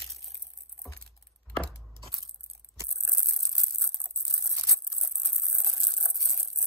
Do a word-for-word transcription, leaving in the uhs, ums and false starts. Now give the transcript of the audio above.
(no speech)